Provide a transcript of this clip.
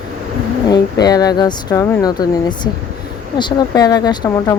এই পেয়ারা গাছটা আমি নতুন এনেছি। আসলে পেয়ারা গাছটা মোটামুটি।